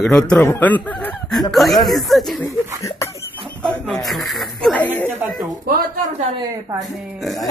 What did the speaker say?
No drop kan. Kok iso jadi? Bocor jare bane.